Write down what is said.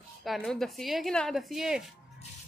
تہانوں دسیے کہ نہ دسیے؟